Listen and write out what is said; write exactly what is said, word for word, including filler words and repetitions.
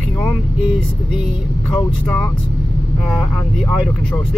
On is the cold start uh, and the idle control. So